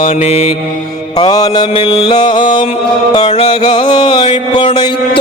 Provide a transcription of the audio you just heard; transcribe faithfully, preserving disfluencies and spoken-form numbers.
ஆலமெல்லாம் அழகாய் படைத்த.